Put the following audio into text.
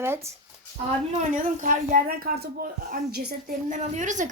Evet. Abimle oynuyordum. Yerden kartopu hani cesetlerinden alıyoruz ya.